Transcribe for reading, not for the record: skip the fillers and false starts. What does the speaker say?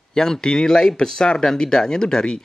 Yang dinilai besar dan tidaknya itu dari